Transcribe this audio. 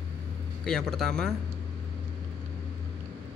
Oke, yang pertama.